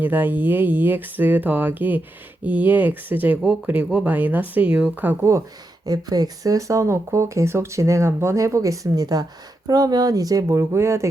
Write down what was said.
2의 2x 더하기 2의 x제곱 그리고 마이너스 6하고 fx 써놓고 계속 진행 한번 해보겠습니다. 그러면 이제 뭘 구해야